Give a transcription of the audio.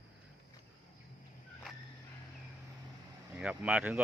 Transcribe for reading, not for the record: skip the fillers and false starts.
นี่ครับมาถึงก็